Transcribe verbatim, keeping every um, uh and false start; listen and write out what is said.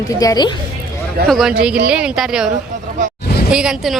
ನಿಂತಿದ್ಯಾರಿ. ಹೋಗೋಣ್ರಿ ಈಗ. ಇಲ್ಲೇ ನಿಂತಾರ್ರಿ ಅವರು. ಈಗಂತೂ.